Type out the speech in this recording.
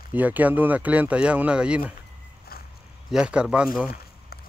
Y aquí anda una clienta ya, una gallina, ya escarbando.